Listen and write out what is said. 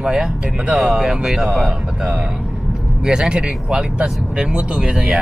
Pak ya, dari BMW itu Pak. Betul. Biasanya dari kualitas dan mutu biasanya.